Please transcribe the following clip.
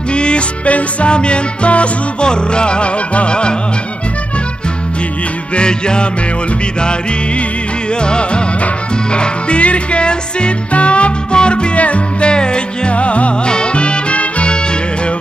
Mis pensamientos borraba y de ella me olvidaría. Virgencita, por bien de ella.